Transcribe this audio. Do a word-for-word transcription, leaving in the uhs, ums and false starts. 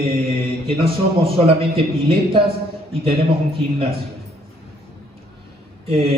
Eh, que no somos solamente piletas y tenemos un gimnasio. Eh,